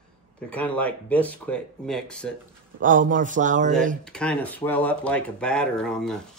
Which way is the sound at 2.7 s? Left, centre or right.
Right.